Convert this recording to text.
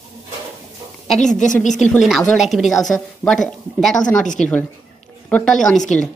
At least they should be skillful in household activities also, but that also not skillful, totally unskilled.